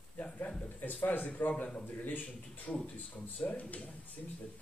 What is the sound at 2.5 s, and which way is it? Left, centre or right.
A man's voice, left.